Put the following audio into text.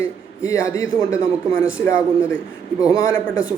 ഈ ഹദീസ് കൊണ്ട് നമുക്ക് മനസ്സിലാകുന്നത്. ഈ ബഹുമാനപ്പെട്ട.